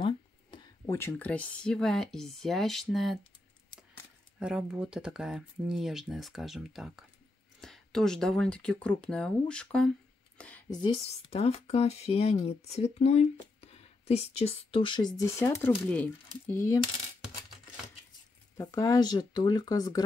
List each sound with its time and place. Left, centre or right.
0.0 s speech: centre
4.4 s speech: centre
10.7 s speech: left
18.6 s speech: centre